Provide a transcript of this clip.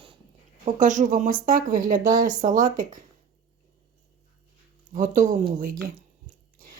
Покажу вам ось так виглядає салатик в готовому виді.